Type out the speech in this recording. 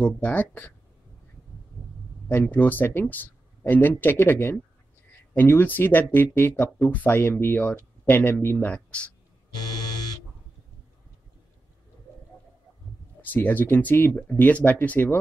Go back and close settings and then check it again, and you will see that they take up to 5 MB or 10 MB max. See, as you can see, DS Battery Saver